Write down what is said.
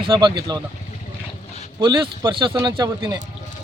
सहभाग घेतला होता. पोलीस प्रशासनाच्या वतीने.